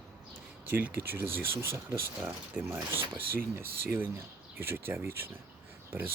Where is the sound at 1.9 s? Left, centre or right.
Right.